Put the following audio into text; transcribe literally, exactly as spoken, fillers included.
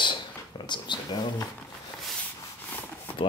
That's upside down.